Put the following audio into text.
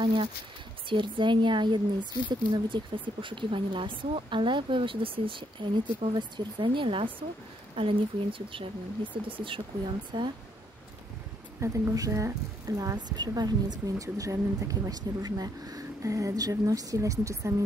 Stwierdzenia jednej z widzek, mianowicie kwestii poszukiwań lasu, ale pojawia się dosyć nietypowe stwierdzenie lasu, ale nie w ujęciu drzewnym. Jest to dosyć szokujące, dlatego że las przeważnie jest w ujęciu drzewnym, takie właśnie różne drzewności leśne, czasami.